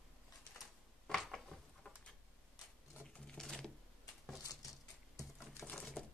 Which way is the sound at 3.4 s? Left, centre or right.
Centre.